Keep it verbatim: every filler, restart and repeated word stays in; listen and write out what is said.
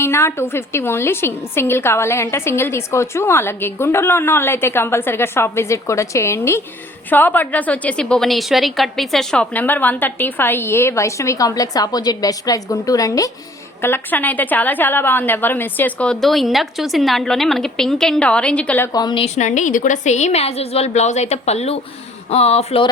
అయినా two fifty only. Single కావాలి అంటే సింగిల్ తీసుకోవచ్చు. అలాగే గుంటూరులో ఉన్న వాళ్ళు అయితే కంపల్సరీగా షాప్ విజిట్ కూడా చేయండి. షాప్ అడ్రస్ వచ్చేసి Bhuvaneswari cut pieces, shop number one thirty five A, Vaishnavi complex, opposite best price, Guntur అండి. కలెక్షన్ అయితే చాలా చాలా బాగుంది, ఎవరు మిస్ చేసుకోవద్దు. ఇందాక చూసిన దాంట్లోనే మనకి pink and orange colour combination అండి. ఇది కూడా same as usual blouse అయితే పళ్ళు ఫ్లోరల్.